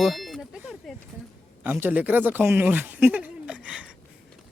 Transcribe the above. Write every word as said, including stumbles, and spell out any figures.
मेहनत तर करतेत का? आमच्या लेकराचं खाऊन नेऊ राहिले.